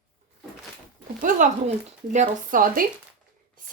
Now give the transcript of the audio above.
Купила ґрунт для розсади.